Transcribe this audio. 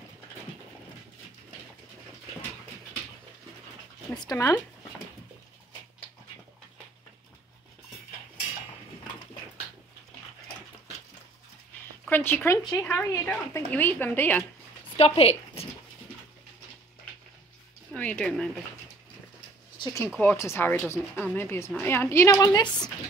Mr. Man? Crunchy, crunchy. Harry, you don't think you eat them, do you? Stop it. How are you doing, maybe? Chicken quarters, Harry doesn't. Oh, maybe he's not. Yeah, you know on this?